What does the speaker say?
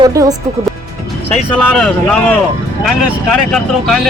ಸಹಿಸಲಾರ. ನಾವು ಕಾಂಗ್ರೆಸ್ ಕಾರ್ಯಕರ್ತರು, ಕಾಂಗ್ರೆಸ್.